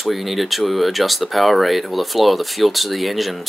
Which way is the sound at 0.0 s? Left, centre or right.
Centre.